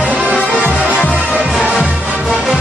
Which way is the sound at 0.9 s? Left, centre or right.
Left.